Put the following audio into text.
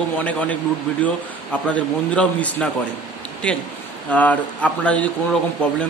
অনেক অনেক লুট ভিডিও আপনাদের বন্ধুরাও মিস না করে, ঠিক আছে। আর আপনারা যদি কোনো রকম প্রবলেম